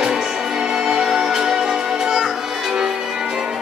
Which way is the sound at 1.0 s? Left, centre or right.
Centre.